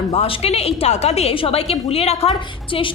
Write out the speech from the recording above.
মাস গেলে এই টাকা দিয়ে সবাইকে ভুলিয়ে রাখার চেষ্টা।